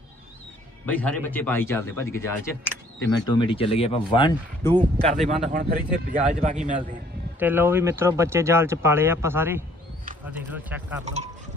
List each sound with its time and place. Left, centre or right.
0.9 s speech: centre
4.9 s speech: centre
5.2 s speech: right
7.3 s speech: centre
11.0 s speech: right